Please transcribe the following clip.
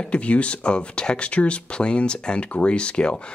Effective use of textures, planes, and grayscale.